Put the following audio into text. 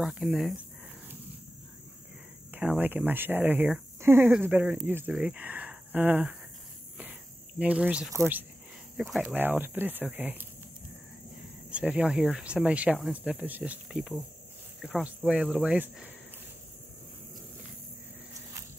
Rocking those. Kind of liking my shadow here. It's better than it used to be. Neighbors, of course, they're quite loud, but it's okay. So if y'all hear somebody shouting and stuff, it's just people across the way a little ways.